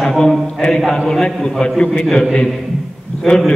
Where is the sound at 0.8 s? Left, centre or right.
Centre.